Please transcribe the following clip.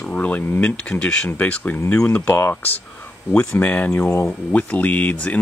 Really mint condition, basically new in the box, with manual, with leads in